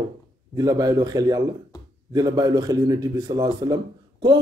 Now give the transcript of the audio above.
Di la bàyyiloo xel Yàlla, di la bàyyiloo xel Yonent bi sallallahu alayhi wasallam.